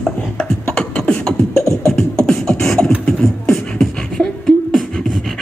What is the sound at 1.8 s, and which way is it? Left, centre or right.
Beatboxing, centre.